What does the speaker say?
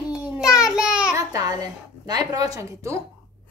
Natale. Natale. Dai, provaci anche tu.